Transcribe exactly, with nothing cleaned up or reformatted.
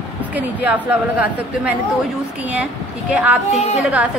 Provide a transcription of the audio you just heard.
उसके नीचे आप फ्लावर लगा सकते हो। मैंने दो यूज़ किए हैं, ठीक है, आप तीन भी लगा सकते।